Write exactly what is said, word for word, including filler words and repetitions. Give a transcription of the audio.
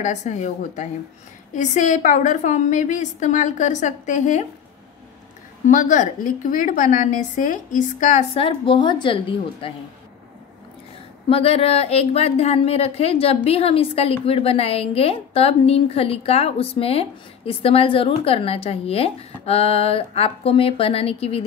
बड़ा सहयोग होता है। इसे पाउडर फॉर्म में भी इस्तेमाल कर सकते हैं, मगर लिक्विड बनाने से इसका असर बहुत जल्दी होता है। मगर एक बात ध्यान में रखें, जब भी हम इसका लिक्विड बनाएंगे तब नीम खली का उसमें इस्तेमाल ज़रूर करना चाहिए। आपको मैं बनाने की विधि।